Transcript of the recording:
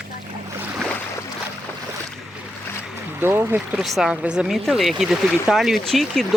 В довгих трусах. Ви замітили, як їдете в Італію, тільки.